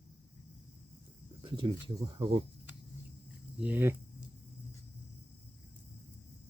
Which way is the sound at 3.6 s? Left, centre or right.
Centre.